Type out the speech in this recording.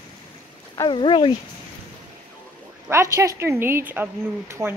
I really... Rochester needs a new